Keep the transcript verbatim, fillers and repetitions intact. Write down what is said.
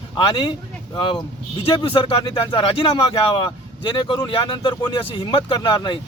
आणि B J P सरकारने त्यांचा राजीनामा घ्यावा, जेणेकरून यानंतर कोणी अशी हिंमत करणार नाही.